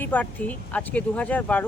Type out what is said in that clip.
প্রার্থী আজকে 2012।